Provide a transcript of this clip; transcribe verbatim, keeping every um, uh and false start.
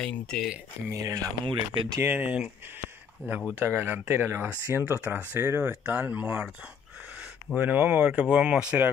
Veinte, miren las mures que tienen, la butaca delantera, los asientos traseros están muertos. Bueno, vamos a ver qué podemos hacer acá.